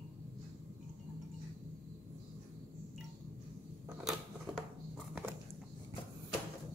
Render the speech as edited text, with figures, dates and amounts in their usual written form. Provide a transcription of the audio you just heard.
(no speech)